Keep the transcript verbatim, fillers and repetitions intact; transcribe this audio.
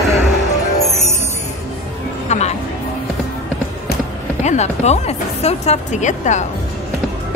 Come on. And the bonus is so tough to get, though.